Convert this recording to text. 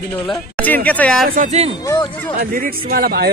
दिनु होला। सचिन के छ यार? सचिन लिरिक्स वाला भाइ।